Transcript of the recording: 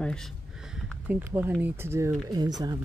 Right, I think what I need to do is